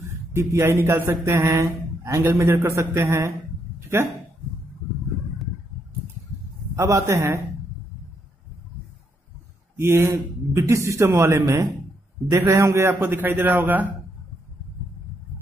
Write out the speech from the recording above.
TPI निकाल सकते हैं, एंगल मेजर कर सकते हैं, ठीक है। अब आते हैं ये ब्रिटिश सिस्टम वाले में, देख रहे होंगे, आपको दिखाई दे रहा होगा।